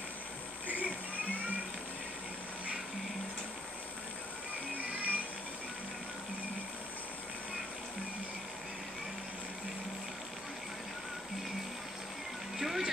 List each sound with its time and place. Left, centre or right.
0.7 s music: right
4.7 s music: right
12.5 s music: centre